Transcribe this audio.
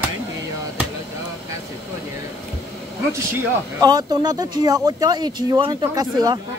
Tụi nó tới chiều ô chó ít chiều nó cho cá sữa.